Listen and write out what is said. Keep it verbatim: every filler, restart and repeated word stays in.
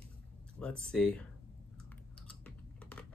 Let's see.